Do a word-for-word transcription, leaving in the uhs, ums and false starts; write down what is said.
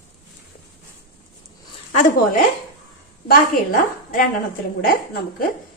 അതുപോലെ ബാക്കിയുള്ള രണ്ടെണ്ണത്തിലും കൂടെ നമുക്ക്.